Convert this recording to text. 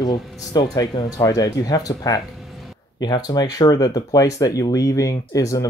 It will still take an entire day. You have to pack. You have to make sure that the place that you're leaving is in a